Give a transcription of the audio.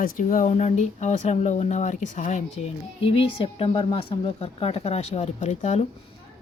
పాజిటివ్గా ఉండండి. అవసరంలో ఉన్న వారికి సహాయం చేయండి. ఇవి సెప్టెంబర్ మాసంలో కర్కాటక రాశి వారి ఫలితాలు.